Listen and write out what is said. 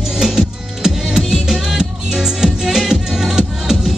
When we gonna be together?